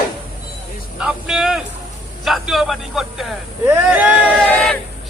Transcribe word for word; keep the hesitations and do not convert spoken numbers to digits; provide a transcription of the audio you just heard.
আপনি জাতীয় পার্টি করতেন।